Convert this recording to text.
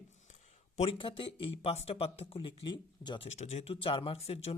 পরীক্ষাতে এই পাঁচটা পার্থক্য লিখলেই যথেষ্ট, যেহেতু 4 মার্কসের জন্য।